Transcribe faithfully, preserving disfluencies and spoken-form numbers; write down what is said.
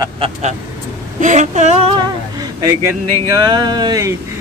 Ay kaning oy.